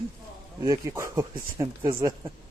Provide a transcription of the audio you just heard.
Як якогось МТЗ.